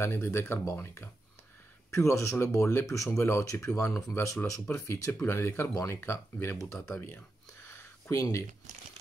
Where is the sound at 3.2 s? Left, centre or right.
Left.